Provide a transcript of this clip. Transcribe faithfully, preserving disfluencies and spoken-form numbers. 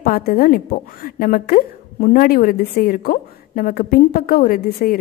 பார்த்து தான் நிற்போம். நமக்கு முன்னாடி ஒரு திசை இருக்கும், நமக்கு பின்பக்கம் ஒரு திசை.